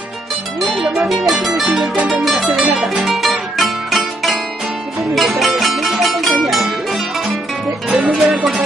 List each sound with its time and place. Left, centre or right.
0.8 s music: centre
1.7 s music: right
2.0 s music: centre